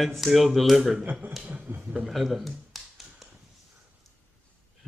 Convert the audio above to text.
Sealed, delivered from heaven.